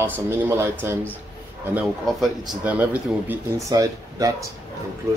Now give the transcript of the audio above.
Some minimal items, and then we'll offer it to them. Everything will be inside that enclosure.